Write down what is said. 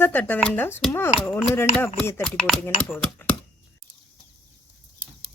தட்ட வேண்டாம், சும்மா ஒன்று ரெண்டாக அப்படியே தட்டி போட்டிங்கன்னா போதும்.